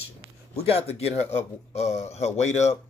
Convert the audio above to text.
We got to get her up, her weight up.